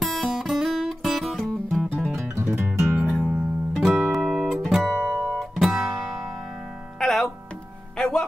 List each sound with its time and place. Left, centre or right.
0.0 s music: centre
2.1 s guitar: right
2.6 s music: right
3.2 s music: centre
4.9 s guitar: right
5.4 s music: centre
7.0 s music: centre